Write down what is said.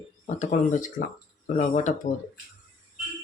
வத்த குழம்பு வச்சுக்கலாம். இவ்வளோ போட்டால் போதும்.